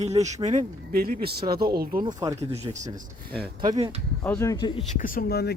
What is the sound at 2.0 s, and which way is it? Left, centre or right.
Speech, centre.